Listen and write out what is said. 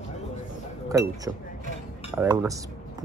Caruccio. Vabbè, una.